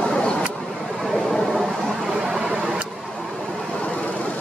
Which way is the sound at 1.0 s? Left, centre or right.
Centre.